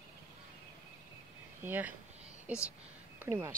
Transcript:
Yeah, it's pretty much.